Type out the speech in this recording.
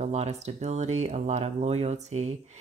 A lot of stability, a lot of loyalty.